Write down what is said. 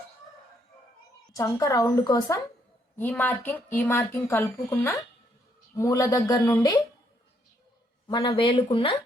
చంక రౌండ్ కోసం ఈ మార్కింగ్ ఈ మార్కింగ్ కలుపుకున్న మూల దగ్గర నుండి మన వేలుకున్న.